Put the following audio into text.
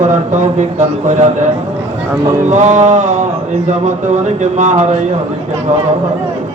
করার তৌফিক দান কইরা দেন। আল্লাহ, এই জামাতে অনেকে মা হারাইয়া, অনেকে বাবা হারাইয়া।